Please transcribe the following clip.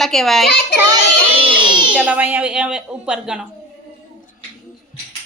કહેવાય? ચલો, હવે અહીંયા ઉપર ગણો.